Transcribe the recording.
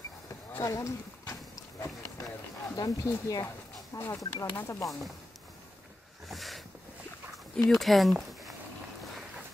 Gollum. Don't pee here. เราน่าจะบอก If you can.